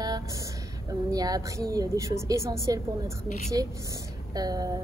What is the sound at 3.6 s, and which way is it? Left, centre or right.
A woman's voice, centre.